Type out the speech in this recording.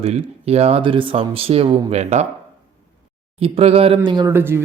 യാതൊരു സംശയവും വേണ്ട. ഇപ്രകാരം നിങ്ങളുടെ ജീവിതം.